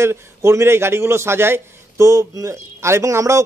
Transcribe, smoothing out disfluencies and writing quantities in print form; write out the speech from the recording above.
কর্মীরা এই গাড়িগুলো সাজায়। তো আর এবং আমরাও।